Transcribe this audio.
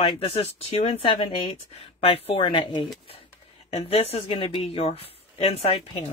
This is 2 7/8 by 4 1/8. And this is going to be your inside panel.